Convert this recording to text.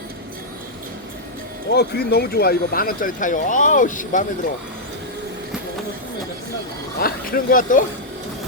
그림 너무 좋아. 이거 10,000원짜리 타이어. 아우 씨, 마음에 들어. 아, 그런 거야 또?